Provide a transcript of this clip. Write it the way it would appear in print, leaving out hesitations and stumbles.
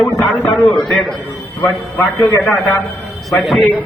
બહુ સારું સારું વાક્યો કહેતા હતા. પછી.